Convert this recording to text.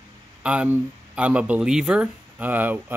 I'm a believer.